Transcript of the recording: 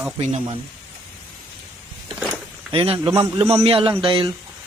Okay naman. Ayun na, lumamya lang dahil.